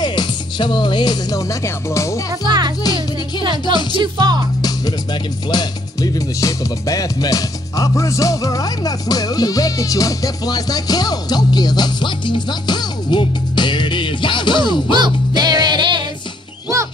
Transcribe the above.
Trouble is, there's no knockout blow. That fly's loose, but he cannot go too far. Gonna smack him flat, leave him the shape of a bath mat. Opera's over, I'm not thrilled. You wrecked the joint, that fly's not killed. Don't give up, SWAT team's not through. Whoop, there it is. Yahoo! Whoop, there it is. Whoop.